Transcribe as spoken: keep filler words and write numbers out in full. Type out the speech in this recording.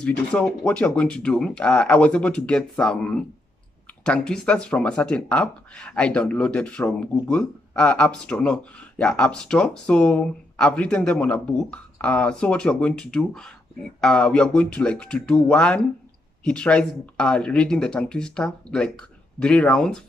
Video. So what you're going to do, uh, I was able to get some tongue twisters from a certain app I downloaded from Google uh, App Store. No, yeah, App Store. So I've written them on a book. Uh, so what you are going to do, uh, we are going to like to do one. He tries uh, reading the tongue twister like three rounds.